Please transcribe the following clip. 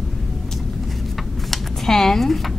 10.